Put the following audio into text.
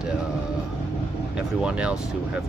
everyone else to have